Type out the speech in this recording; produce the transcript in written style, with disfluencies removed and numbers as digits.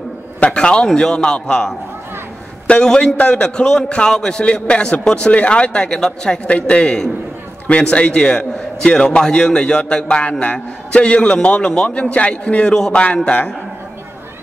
តែខោមិនយកមកផង ទៅវិញទៅតែខ្លួន ខោគេស្លៀកពាក់ សពុតស្លៀកឲ្យ តែគេដុតឆេះខ្ទេចទេ មានស្អីជារបស់យើងដែលយកទៅបានណា? ចេះយើងល្មមល្មមយើងចែកគ្នារស់បានតា។